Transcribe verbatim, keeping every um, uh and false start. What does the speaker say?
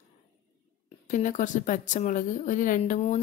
പിന്നെ കുറച്ച് പച്ചമുളക്, ഒരു രണ്ട് മൂന്ന്.